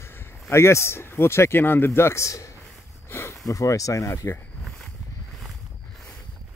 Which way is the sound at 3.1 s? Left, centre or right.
Left.